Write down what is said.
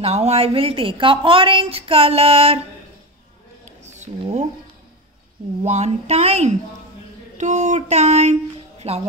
Now I will take a orange color. So 1 time, 2 time, flower.